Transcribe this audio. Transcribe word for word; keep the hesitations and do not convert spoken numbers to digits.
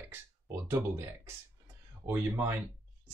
X or double the x. Or you might